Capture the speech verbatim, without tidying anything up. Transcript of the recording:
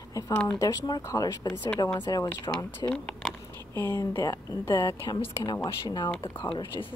I found there's more colors, but these are the ones that I was drawn to. And the, the camera's kind of washing out the colors. This